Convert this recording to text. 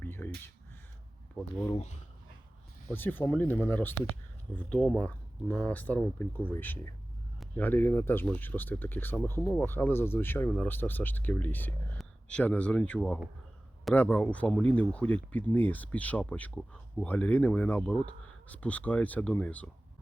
Бігають по двору. Оці фламуліни в мене ростуть вдома на старому пеньку вишні. Галеріна теж можуть рости в таких самих умовах, але зазвичай вона росте все ж таки в лісі. Ще одне, зверніть увагу. Ребра у фламуліни уходять під низ, під шапочку. У галерини вони, наоборот, спускаються донизу.